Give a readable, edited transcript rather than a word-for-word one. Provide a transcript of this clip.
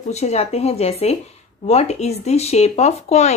पूछे जाते हैं, जैसे what is the shape of coin.